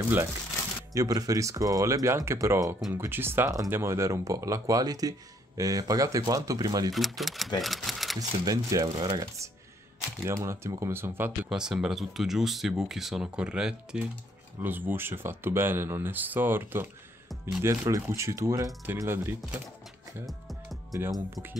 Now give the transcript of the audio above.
Black. Io preferisco le bianche, però comunque ci sta. Andiamo a vedere un po' la quality. Pagate quanto prima di tutto? 20. Questo è 20 euro, ragazzi. Vediamo un attimo come sono fatte. Qua sembra tutto giusto, i buchi sono corretti. Lo swoosh è fatto bene, non è storto. Il dietro le cuciture, tienila dritta. Ok, vediamo un pochino.